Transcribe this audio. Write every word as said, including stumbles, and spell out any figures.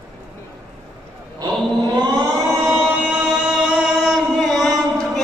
الله.